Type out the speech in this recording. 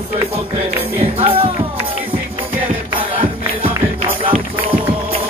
Y ponte de pie. Y si tú quieres pagarme, dame tu aplauso.